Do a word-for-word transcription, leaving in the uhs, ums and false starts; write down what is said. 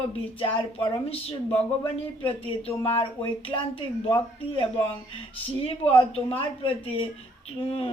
বিচার, পরমেশ্বর ভগবানের প্রতি তোমার ঐকান্তিক ভক্তি এবং শিব তোমার প্রতি।